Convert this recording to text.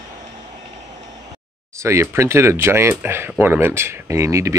So you printed a giant ornament and you need to be